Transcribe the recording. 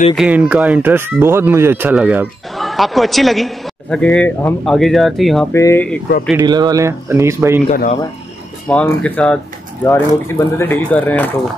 देखें इनका इंटरेस्ट बहुत मुझे अच्छा लगा। आपको अच्छी लगी? जैसा कि हम आगे जा रहे थे, यहाँ पे एक प्रॉपर्टी डीलर वाले हैं, अनीस भाई इनका नाम है, उस्मान उनके साथ जा रहे हैं, वो किसी बंदे से डील कर रहे हैं। तो।